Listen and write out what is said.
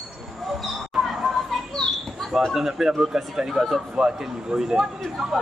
Bon, attends, j'appelle d'abord Kassi Kaligator pour voir à quel niveau il est.